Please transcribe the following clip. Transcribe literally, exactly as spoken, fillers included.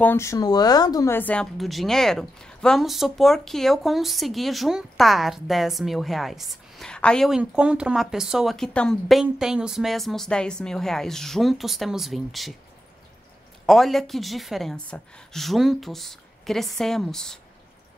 Continuando no exemplo do dinheiro, vamos supor que eu consegui juntar dez mil reais. Aí eu encontro uma pessoa que também tem os mesmos dez mil reais. Juntos temos vinte. Olha que diferença. Juntos crescemos.